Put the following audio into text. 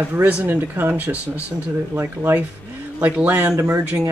Risen into consciousness, into the, like life, like land emerging.